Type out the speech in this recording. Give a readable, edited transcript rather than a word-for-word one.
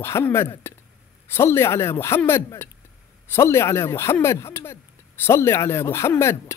محمد، صل على محمد، صل على محمد، صل على محمد.